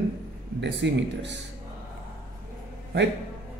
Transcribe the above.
Decimeters, right?